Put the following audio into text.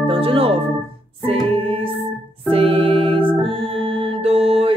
Então, de novo. 6, 6, 1, 2.